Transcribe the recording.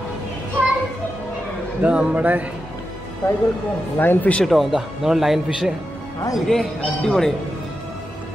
ഇതാ നമ്മുടെ lion fish കേട്ടോ. ഇതാ നമ്മുടെ lion fish. Okay, അടിപൊളി.